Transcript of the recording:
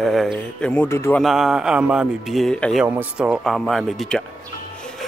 Emu dodoɔ no ama mebie ɛyɛ wɔn store ama medi dwa.